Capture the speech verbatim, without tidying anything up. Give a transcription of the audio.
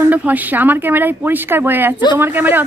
ফর্সা, আমার ক্যামেরায় পরিষ্কার বোঝা যাচ্ছে, তোমার ক্যামেরায়।